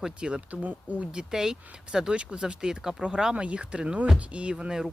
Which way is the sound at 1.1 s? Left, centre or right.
Centre.